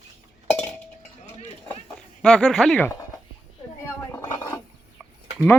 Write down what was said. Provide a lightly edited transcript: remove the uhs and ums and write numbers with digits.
भाकर खाली का मग?